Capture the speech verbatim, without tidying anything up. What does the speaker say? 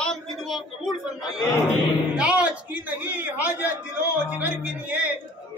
की दुआ कबूल फरमाइए। इलाज की नहीं हाजत दिलो जिगर की नहीं है।